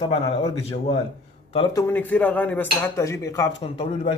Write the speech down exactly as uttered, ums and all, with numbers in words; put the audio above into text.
طبعا على اورج الجوال. طلبتوا مني كثير أغاني، بس لحتى أجيب إيقاع بدكم تطولوا لي.